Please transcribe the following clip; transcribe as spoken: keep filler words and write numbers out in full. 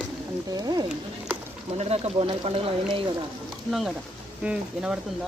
అంటే మొన్నటిదాకా బోనాల పండుగలు అయినాయి కదా, ఉన్నాం కదా, వినబడుతుందా?